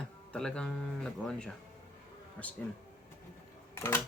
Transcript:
Talagang nag-on siya. As in. So,